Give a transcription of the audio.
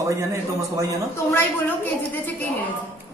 সবাই জানে, তোমরা সবাই জানো। তোমরাই বলো কে জিতেছে কে হেরেছে।